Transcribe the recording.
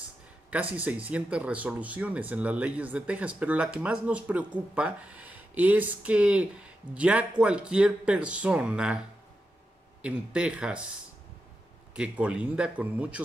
Casi 600 resoluciones en las leyes de Texas, pero la que más nos preocupa es que ya cualquier persona en Texas que colinda con muchos